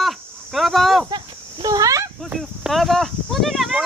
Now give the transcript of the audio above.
કળાબા. ડોહા. શું થયું? કળાબા. હું તો.